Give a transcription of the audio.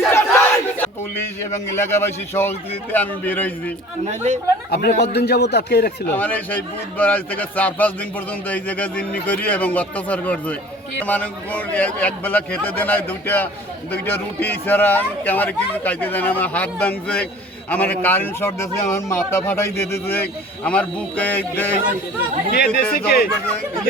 Police এবং এলাকাবাসী সহযোগিতায় আমি বের হয়েছি। আপনি কতদিন যাবত আটকে রাখছিল? আমার এই সেই বুধবার আজ থেকে 4-5 দিন পর্যন্ত এই জায়গায় জিম্মি করি এবং অত্যাচার করছে। মানে একবেলা খেতে দেয় না, দুইটা দুইটা রুটি ছাড়া আমার কিছু খাইতে দেয় না। আমার হাত ভাঙছে, আমার কারেন্ট শর্ট দিয়েছে, আমার মাথা ফাটাই দিতেছে, আমার বুকে। কে দেশে কে?